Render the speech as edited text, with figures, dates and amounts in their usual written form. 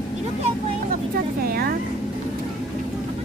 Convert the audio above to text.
이렇게 할 거예요. 붙여주세요.